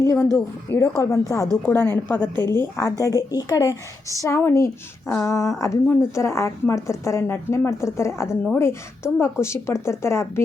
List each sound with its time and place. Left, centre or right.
0.0 s a woman's voice: left
1.6 s a woman's voice: left
2.3 s a woman's voice: right
2.6 s a woman's voice: left
3.0 s a woman's voice: left